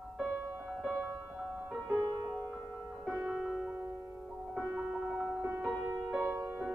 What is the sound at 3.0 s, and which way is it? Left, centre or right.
Music, centre.